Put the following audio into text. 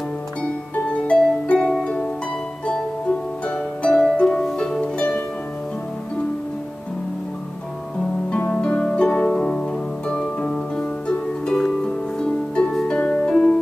(no speech)